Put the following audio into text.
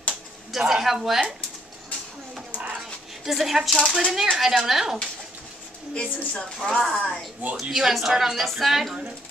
Does it have what? Does it have chocolate in there? I don't know. It's a surprise. Well, you want to start on this side?